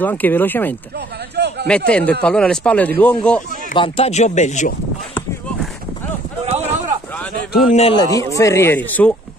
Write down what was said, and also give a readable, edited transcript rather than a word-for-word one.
Anche velocemente, mettendo il pallone alle spalle di Luongo, vantaggio Belgio. Tunnel di Ferrieri su.